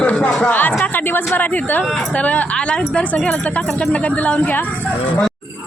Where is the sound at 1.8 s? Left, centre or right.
Centre.